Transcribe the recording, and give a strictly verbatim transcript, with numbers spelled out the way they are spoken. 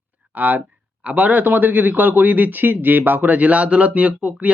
আর আবারও তোমাদেরকে রিকল করিয়ে দিচ্ছি যে বাঁকুড়া জেলা আদালত নিয়োগ প্রক্রিয়া।